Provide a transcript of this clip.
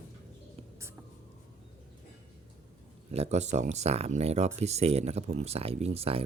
แล้วก็ 2 3 ในรอบพิเศษนะครับผมสายวิ่งสาย